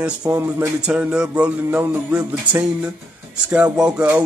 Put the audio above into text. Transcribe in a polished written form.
Transformers made me turn up, rolling on the river Tina. Skywalker.